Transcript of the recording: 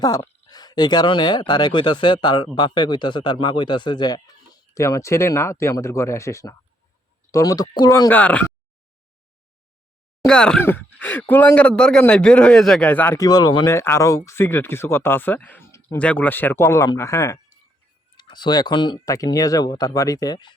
তার এই কারণে তারে কইতাছে, তার বাপে কইতাছে, তার মা কইতাছে যে তুই আমার ছেলে না, তুই আমাদের ঘরে আসিস না, তোর মতো কুলাঙ্গার কুলাঙ্গার দরকার নাই, বের হয়ে যায় গাইজ। আর কি বলবো, মানে আরো সিক্রেট কিছু কথা আছে যেগুলো শেয়ার করলাম না। হ্যাঁ, সো এখন তাকে নিয়ে যাব তার বাড়িতে।